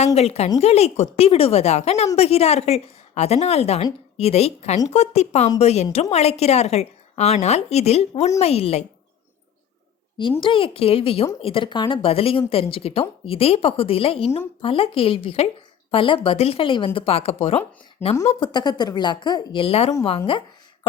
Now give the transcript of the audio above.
தங்கள் கண்களை கொத்தி விடுவதாக நம்புகிறார்கள். அதனால்தான் இதை கண்கொத்தி பாம்பு என்றும் அழைக்கிறார்கள். ஆனால் இதில் உண்மை இல்லை. இன்றைய கேள்வியும் இதற்கான பதிலையும் தெரிஞ்சுக்கிட்டோம். இதே பகுதியில் இன்னும் பல கேள்விகள் பல பதில்களை பார்க்க போகிறோம். நம்ம புத்தக திருவிழாக்கு எல்லாரும் வாங்க.